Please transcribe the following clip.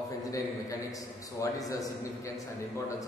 Of engineering mechanics. So what is the significance and importance?